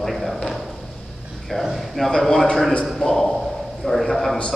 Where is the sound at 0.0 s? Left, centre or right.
Centre.